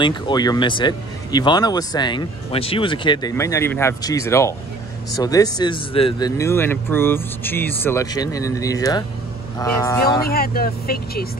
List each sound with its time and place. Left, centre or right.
0.0 s speech: centre
10.2 s speech: left